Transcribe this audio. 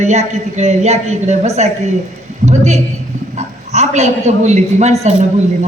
या की तिकडे, या की इकडे, बसा की. पण ती आपल्याला कुठं बोलली? ती माणसांना बोलली ना.